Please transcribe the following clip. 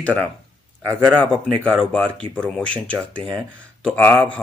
तरह अगर आप अपने कारोबार की प्रमोशन चाहते हैं तो आप।